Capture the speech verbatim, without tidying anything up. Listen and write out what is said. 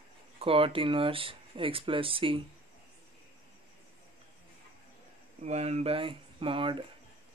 Cot inverse x plus c one by mod.